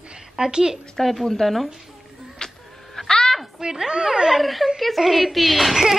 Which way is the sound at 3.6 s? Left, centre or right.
Right.